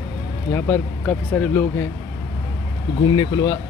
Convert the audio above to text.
यहाँ पर काफ़ी सारे लोग हैं घूमने के लिए।